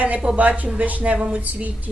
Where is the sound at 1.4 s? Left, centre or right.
Right.